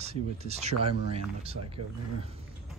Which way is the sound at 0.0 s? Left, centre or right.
Right.